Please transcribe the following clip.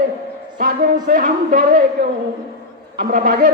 ছাগল সে হাম ডরে কেউ, আমরা বাঘের।